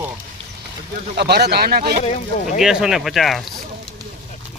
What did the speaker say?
ભારત આના કઈ. 1150.